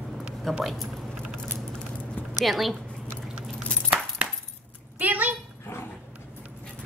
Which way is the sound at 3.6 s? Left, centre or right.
Centre.